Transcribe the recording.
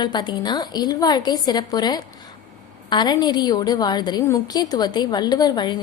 பார்த்தீங்கன்னா இல்வாழ்க்கை சிறப்புற அறநெறியோடு வாழ்தலின் முக்கியத்துவத்தை வள்ளுவர் வழி.